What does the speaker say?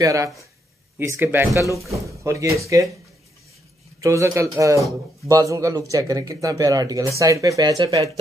प्यारा इसके बैक का लुक और ये इसके ट्राउजर का बाजू का लुक चेक करें, कितना प्यारा आर्टिकल है। साइड पे पैच है, पैच।